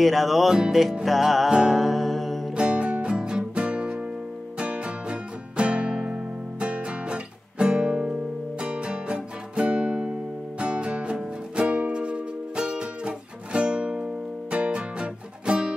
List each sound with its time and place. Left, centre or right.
0.0 s music: centre
1.5 s music: centre
1.8 s music: centre
2.5 s music: right